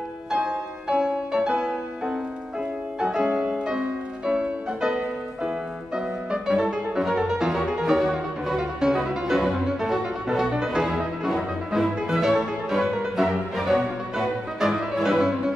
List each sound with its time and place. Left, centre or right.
0.3 s music: centre